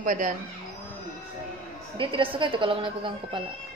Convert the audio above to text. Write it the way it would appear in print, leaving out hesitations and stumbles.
Badan. Dia tidak suka itu kalau kena pegang kepala.